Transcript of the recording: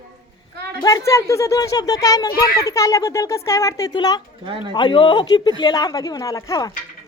बर चल, तुझं दोन शब्द काय मग गणपती काल्याबद्दल कसं काय वाटतंय तुला? काय नाही. अयो, की पिकलेला आंबा घेऊन आला, खावा.